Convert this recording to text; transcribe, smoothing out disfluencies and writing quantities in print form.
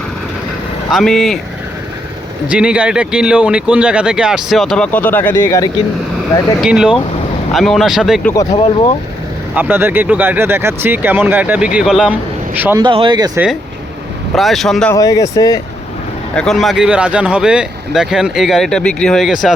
আমি যিনি গাড়িটা কিনলো উনি কোন জায়গা থেকে আসছে অথবা কত টাকা দিয়ে গাড়িটা কিনলো, আমি ওনার সাথে একটু কথা বলবো। আপনাদেরকে একটু গাড়িটা দেখাচ্ছি কেমন গাড়িটা বিক্রি করলাম। সন্ধ্যা হয়ে গেছে, প্রায় সন্ধ্যা হয়ে গেছে, এখন মাগরিবের আজান হবে। দেখেন এই গাড়িটা বিক্রি হয়ে গেছে।